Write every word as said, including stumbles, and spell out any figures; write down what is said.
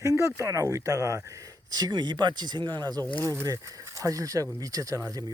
생각도 안 하고 있다가 지금 이 밭이 생각나서 오늘 그래 화실자고 미쳤잖아 지금.